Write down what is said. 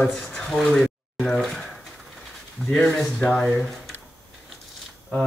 It's totally a note. Dear Miss Dyer.